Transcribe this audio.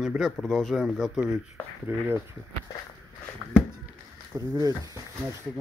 Ноября продолжаем готовить, проверять. Значит,